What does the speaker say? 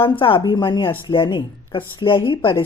अभिमानी असल्याने कसल्याही.